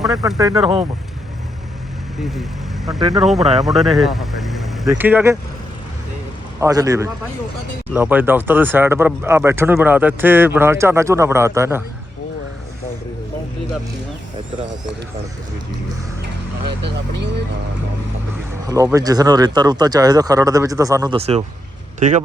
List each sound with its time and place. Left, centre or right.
0.0 s speech: centre
2.8 s speech: centre
6.6 s speech: centre
16.8 s speech: right
18.7 s speech: centre